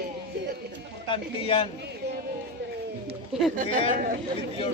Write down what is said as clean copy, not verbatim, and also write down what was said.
Importante yan. Care with your